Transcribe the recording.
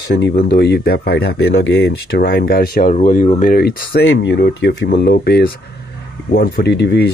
Even though if that fight happen against Ryan Garcia or Rolly Romero, it's same, you know, Teofimo Lopez, 140 division.